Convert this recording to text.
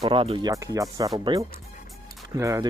Пораду, як я це робив.